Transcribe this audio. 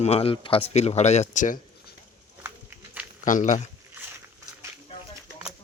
মাল first feel ভাড়া যাচ্ছে কালনা।